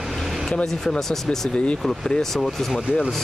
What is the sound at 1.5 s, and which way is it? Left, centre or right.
Speech, left.